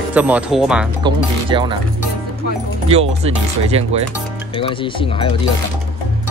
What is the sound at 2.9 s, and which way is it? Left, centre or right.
Speech, centre.